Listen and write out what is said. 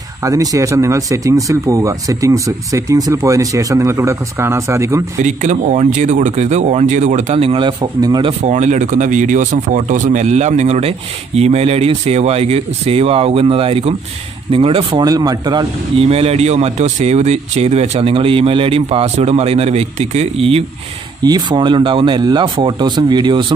അതിനുശേഷം നിങ്ങൾ സെറ്റിംഗ്സിൽ പോവുക. സെറ്റിംഗ്സിൽ പോയതിനു ശേഷം നിങ്ങൾക്കിവിടെ കാണാൻ സാധിക്കും, ഒരിക്കലും ഓൺ ചെയ്ത് കൊടുക്കരുത്. ഓൺ ചെയ്ത് കൊടുത്താൽ നിങ്ങളുടെ ഫോണിൽ എടുക്കുന്ന വീഡിയോസും ഫോട്ടോസും എല്ലാം നിങ്ങളുടെ ഇമെയിൽ ഐഡിയിൽ സേവ് ആകുന്നതായിരിക്കും. നിങ്ങളുടെ ഫോണിൽ മറ്റൊരാൾ ഇമെയിൽ ഐഡിയോ മറ്റോ സേവ് ചെയ്ത് വെച്ചാൽ നിങ്ങളുടെ ഇമെയിൽ ഐഡിയും പാസ്വേഡും അറിയുന്ന ഒരു വ്യക്തിക്ക് ഈ ഫോണിലുണ്ടാകുന്ന എല്ലാ ഫോട്ടോസും വീഡിയോസും